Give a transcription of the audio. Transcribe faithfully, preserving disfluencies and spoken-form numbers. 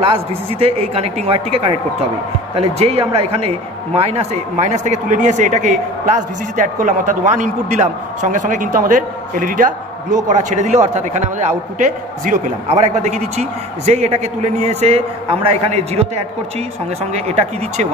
Plus ভিসিসিতে এই connecting ওয়্যারটিকে connect করতে হবে। তাহলে যেই আমরা এখানে মাইনাসে মাইনাস থেকে তুলে নিয়ে এসে এটাকে প্লাস ভিসিসিতে অ্যাড করলাম, অর্থাৎ ওয়ান ইনপুট দিলাম, সঙ্গে সঙ্গে কিন্তু আমাদের এলইডিটা গ্লো করা ছেড়ে দিল, অর্থাৎ এখানে আমাদের আউটপুটে জিরো পেলাম। আবার একবার দেখিয়ে দিচ্ছি, যেই এটাকে তুলে নিয়ে এসে আমরা এখানে জিরোতে অ্যাড করছি, সঙ্গে সঙ্গে এটা কি দিচ্ছে?